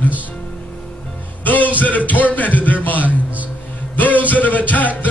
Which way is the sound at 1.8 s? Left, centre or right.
Left.